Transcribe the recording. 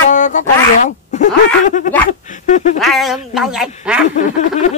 Có con gì không? Đâu vậy? Hả?